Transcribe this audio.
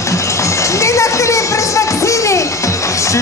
Минахте ли през ваксини?